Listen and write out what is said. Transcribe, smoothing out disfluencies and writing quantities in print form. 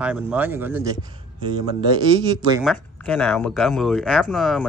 Thay bình mới nha cô chú anh chị. Thì mình để ý cái quen mắt, cái nào mà cỡ 10 áp nó.